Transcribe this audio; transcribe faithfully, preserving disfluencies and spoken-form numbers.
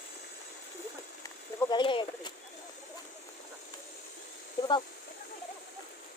Lubog lagi. Di babaw.